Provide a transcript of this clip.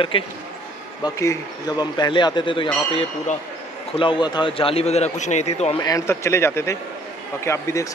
करके। बाकी जब हम पहले आते थे तो यहाँ पे ये पूरा खुला हुआ था, जाली वगैरह कुछ नहीं थी, तो हम एंड तक चले जाते थे। बाकी आप भी देख।